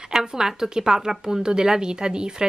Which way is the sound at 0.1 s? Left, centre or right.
Centre.